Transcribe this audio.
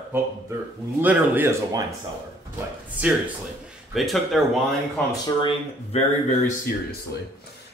But there literally is a wine cellar. Like, seriously. They took their wine connoisseuring very, very seriously.